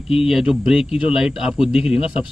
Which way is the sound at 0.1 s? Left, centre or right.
Centre.